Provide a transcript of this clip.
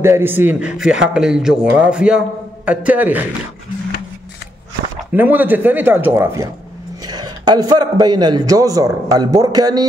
الدارسين في حقل الجغرافيا التاريخية. النموذج الثاني تاع الجغرافيا، الفرق بين الجزر البركانية.